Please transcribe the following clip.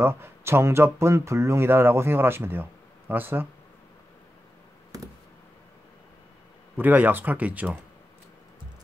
정적분 불능이다라고 생각을 하시면 돼요. 알았어요? 우리가 약속할 게 있죠.